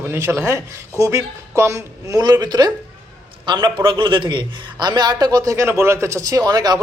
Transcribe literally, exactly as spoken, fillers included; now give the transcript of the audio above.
ইনশাল্লাহ। হ্যাঁ, খুবই কম মূল্যের ভিতরে আমরা প্রোডাক্টগুলো দিয়ে থাকি। আমি আরেকটা কথা এখানে বলে রাখতে চাচ্ছি, অনেক।